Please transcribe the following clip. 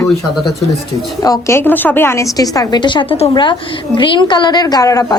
ওই সাদাটা ছিল স্টিচ। ওকে, এগুলো সবই আনস্টিচ থাকবে। এটার সাথে তোমরা গ্রিন কালারের গারারা পাচ্ছ।